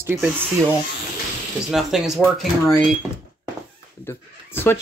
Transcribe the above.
Stupid seal, because nothing is working right. The switch.